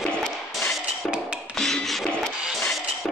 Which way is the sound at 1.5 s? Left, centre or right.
Centre.